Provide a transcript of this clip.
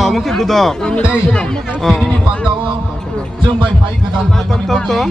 Omo khe gudok. Tei tini pandao chwng bai phai kwtal. Tam tam tong.